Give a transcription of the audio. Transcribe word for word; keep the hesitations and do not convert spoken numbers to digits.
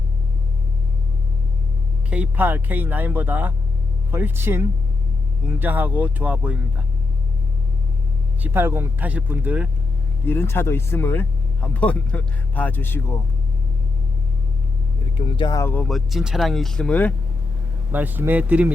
케이 팔, 케이 나인보다 훨씬 웅장하고 좋아 보입니다. 지팔십 타실 분들 이런 차도 있음을 한번 봐주시고, 이렇게 웅장하고 멋진 차량이 있음을 말씀해 드립니다.